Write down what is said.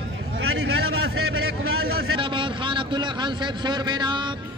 काली गाला वास्ते बड़े कमाल वास्ते। खान अब्दुल्ला खान साहब 100 रुपए नाम।